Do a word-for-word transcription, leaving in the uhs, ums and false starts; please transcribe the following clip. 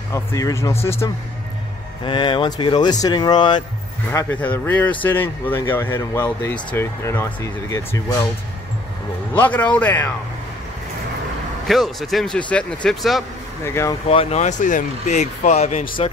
Off the original system. And once we get all this sitting right, we're happy with how the rear is sitting, we'll then go ahead and weld these two. They're nice, easy to get to weld. And we'll lock it all down. Cool, so Tim's just setting the tips up. They're going quite nicely, them big five inch.